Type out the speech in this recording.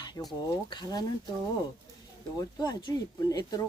요거 가라는 또 요것도 아주 이쁜 에트로.